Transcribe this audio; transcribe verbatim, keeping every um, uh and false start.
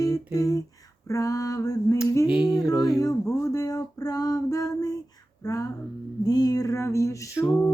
Праведний вірою буде оправданий, Пра- віра в Єшуа.